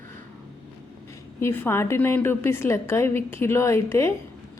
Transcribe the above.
ఈ 49 రూపీస్ లెక్క ఇవి కిలో అయితే.